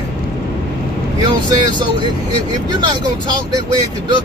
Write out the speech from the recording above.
You know what I'm saying? So if you're not going to talk that way and conduct